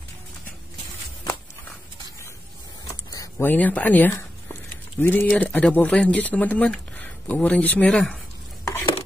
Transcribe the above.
Wah, ini apaan ya? Ini ada Power Rangers teman-teman. Power Rangers merah.